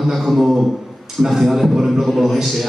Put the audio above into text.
Bandas como nacionales, por ejemplo, como los S.A.